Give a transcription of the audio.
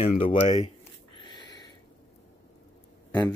In the way. And